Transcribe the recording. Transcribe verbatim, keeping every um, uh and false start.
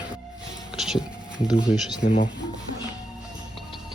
Короче, другої щось нема.